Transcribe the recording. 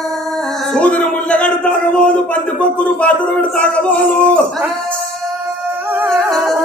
సూదును ముళ్ళగడు తాగబోదు, పంది కొక్కును పాత్ర తాగబోదు.